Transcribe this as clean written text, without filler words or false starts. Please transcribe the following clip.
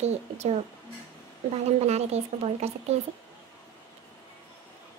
कि जो बाल हम बना रहे थे इसको बोल्ड कर सकते हैं ऐसे।